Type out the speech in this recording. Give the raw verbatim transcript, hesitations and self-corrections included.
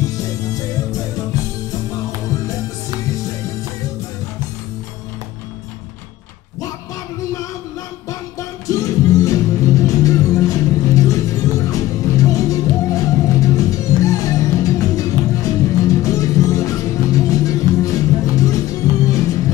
Shake your tail feather. Come on and let me see you shake your tail feather. Wop, bop, bop, bop, bop, bop, to the fruit, to the fruit, to the fruit, to the fruit.